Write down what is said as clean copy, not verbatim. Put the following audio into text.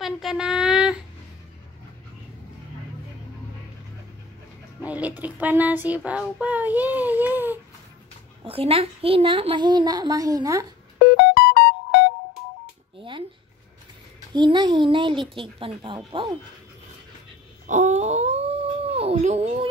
Pan ka na. May electric pan na si Pau Pau. Yeah, yeah. Okay na. Hina, mahina, mahina. Ayan. Hina, hina, electric pan, Pau Pau. Oh, no.